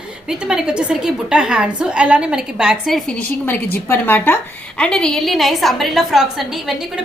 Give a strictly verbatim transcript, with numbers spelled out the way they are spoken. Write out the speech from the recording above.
With మనకి వచ్చేసరికి బుట్ట హ్యాండ్స్, అలానే మనకి back side finishing మనకి జిప్ అనమాట. And really nice umbrella frocks అండి ఇవన్నీ కూడా.